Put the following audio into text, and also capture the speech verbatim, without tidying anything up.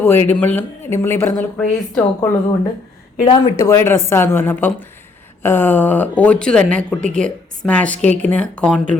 പോയി ഡിമ്പിളിനും ഡിമ്പിൾ ഈ പറഞ്ഞ പോലെ കുറേ സ്റ്റോക്ക് ഉള്ളത് കൊണ്ട് ഇടാൻ വിട്ടുപോയ ഡ്രസ്സാന്ന് പറഞ്ഞു. അപ്പം ഓച്ചു തന്നെ കുട്ടിക്ക് സ്മാഷ് കേക്കിന് കോൺട്രിബ്യൂട്ട്.